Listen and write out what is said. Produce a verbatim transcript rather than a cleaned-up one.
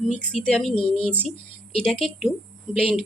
মিক্সিতে আমি নিয়ে নিয়েছি। এটাকে একটু ব্লেন্ড।